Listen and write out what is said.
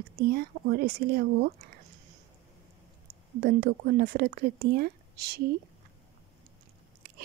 रखती हैं और इसीलिए वो बंदों को नफ़रत करती हैं। शी।